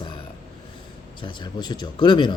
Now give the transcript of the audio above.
자, 잘 보셨죠? 그러면은.